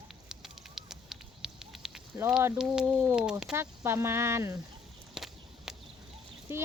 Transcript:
รอดูสักประมาณ